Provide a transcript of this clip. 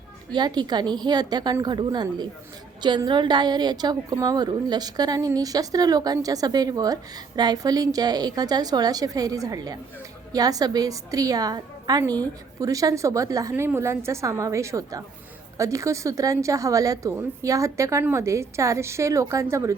या ठिकाणी हे हत्याकांड घडवून आणले. जनरल डायर याच्या हुकुमावरून लष्कराने निशस्त्र लोकांच्या सभेवर रायफलींच्या 1600 फैरी झाडल्या. या सभेत स्त्रिया आणि पुरुषांसोबत लहान मुलांचा समावेश होता. अधिकृत सूत्रांच्या हवाल्यातून या हत्याकांडामध्ये 400 लोकांचा मृत्यू.